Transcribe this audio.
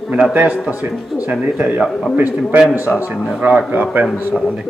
Minä testasin sen itse ja mä pistin bensaa sinne, raakaa bensaa, niin.